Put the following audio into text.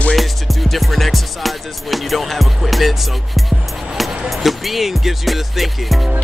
Ways to do different exercises when you don't have equipment. So the being gives you the thinking.